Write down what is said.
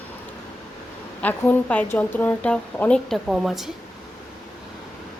এখন পায়ের যন্ত্রণাটা অনেকটা কম আছে।